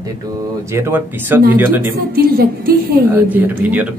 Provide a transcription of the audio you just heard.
যিহেতু মই পিছত ভিডিঅ'টো দিম, दिल रखती है ये। যিহেতু ভিডিঅ'টো।